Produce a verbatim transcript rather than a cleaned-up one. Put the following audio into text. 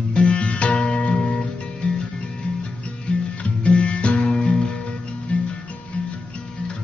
(no speech)